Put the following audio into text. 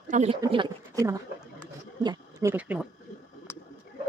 Nail paint remover.